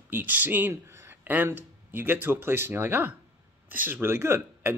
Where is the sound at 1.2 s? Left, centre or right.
Right.